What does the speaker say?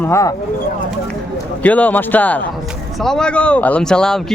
হ্যাঁ। কি হলো মাস্টার? সালাম আলাইকুম। ওয়ালাইকুম সালাম। কি?